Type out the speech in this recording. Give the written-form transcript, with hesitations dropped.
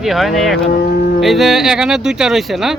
হয় নাই এখনো। এই যে এখানে দুইটা রয়েছে না?